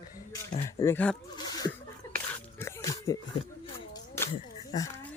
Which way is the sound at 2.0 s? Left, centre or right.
Centre.